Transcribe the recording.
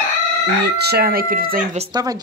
Nie, trzeba najpierw zainwestować.